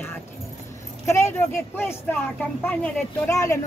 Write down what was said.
Credo che questa campagna elettorale non